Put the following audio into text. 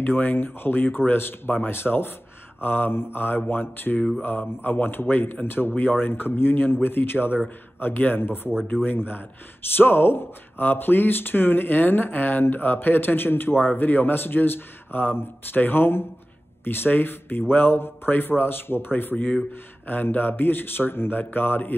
Doing Holy Eucharist by myself. I want to wait until we are in communion with each other again before doing that. So please tune in and pay attention to our video messages. Stay home, be safe, be well, pray for us, we'll pray for you, and be certain that God